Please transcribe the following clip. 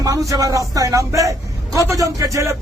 মানুষ এবার রাস্তায় নামবে, কতজনকে জেলে।